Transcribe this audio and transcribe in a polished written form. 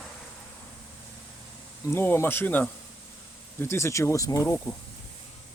Нова машина 2008 року.